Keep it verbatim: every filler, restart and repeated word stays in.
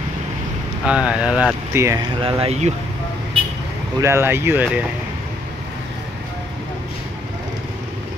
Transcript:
Ah, latih eh, layu. Udah layu dia.